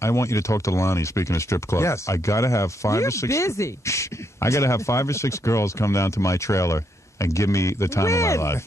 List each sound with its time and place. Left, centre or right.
0.0 s speech: left